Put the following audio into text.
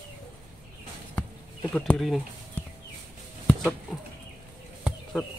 Ini berdiri nih. Set. Set.